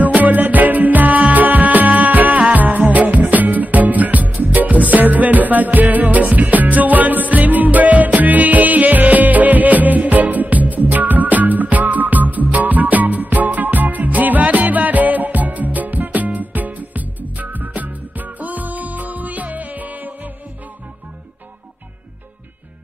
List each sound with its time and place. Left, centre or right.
0.0 s music: right